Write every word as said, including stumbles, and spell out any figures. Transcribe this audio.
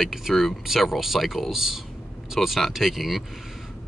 Like through several cycles. So it's not taking